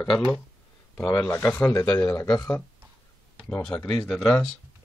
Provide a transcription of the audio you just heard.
Sacarlo para ver la caja, el detalle de la caja. Vemos a Chris detrás.